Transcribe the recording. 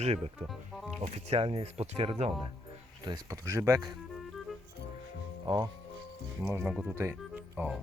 Grzybek to oficjalnie jest potwierdzone, że to jest podgrzybek. O, i można go tutaj, o,